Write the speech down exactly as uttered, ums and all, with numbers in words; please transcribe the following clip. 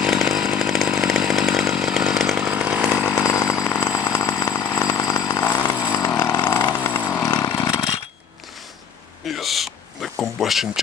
Yes, the combustion.